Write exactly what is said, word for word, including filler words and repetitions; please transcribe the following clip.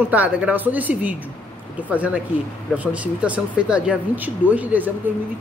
A gravação desse vídeo que eu tô fazendo aqui, a gravação desse vídeo está sendo feita dia vinte e dois de dezembro de dois mil e vinte.